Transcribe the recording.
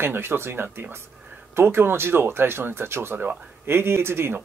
件の一つになっています。東京の児童を対象にした調査では、ADHD の